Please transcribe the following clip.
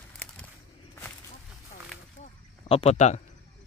Ở bờ tận.